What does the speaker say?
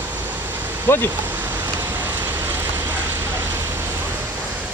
Dođi.